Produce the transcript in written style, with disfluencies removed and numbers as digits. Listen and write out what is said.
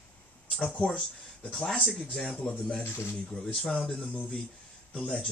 Of course, the classic example of the magical Negro is found in the movie The Legend.